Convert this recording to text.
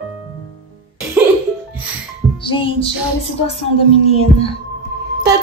Gente, olha a situação da menina. Tá.